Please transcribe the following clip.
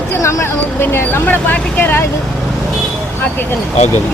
പിന്നെ നമ്മുടെ പാർട്ടിക്കാരാ ഇത് ആക്കിയേക്കുന്നത്. ഓക്കെ.